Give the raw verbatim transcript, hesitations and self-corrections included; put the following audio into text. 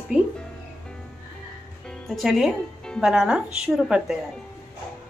तो चलिए बनाना शुरू करते हैं।